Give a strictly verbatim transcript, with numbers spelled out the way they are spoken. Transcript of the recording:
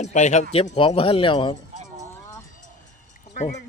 ไปครับเก็บของบ้านแล้วครับ อ๋อ